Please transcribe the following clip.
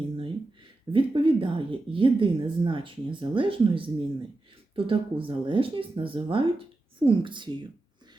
Відповідає єдине значення залежної змінної, то таку залежність називають функцією.